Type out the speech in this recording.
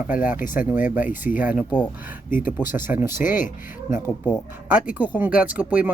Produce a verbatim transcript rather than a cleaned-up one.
Kalaki sa Nueva Ecija, ano po, dito po sa San Jose. Naku po. At iko-congrats ko po yung